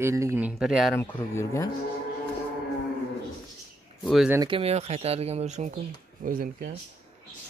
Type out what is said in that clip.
50 ming, 1,5 круг yurgan. O'zinikimi yo qaytarilgan bo'lishi mumkin? O'ziniki.